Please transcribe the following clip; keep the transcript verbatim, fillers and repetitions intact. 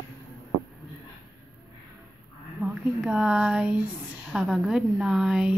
Okay guys, have a good night.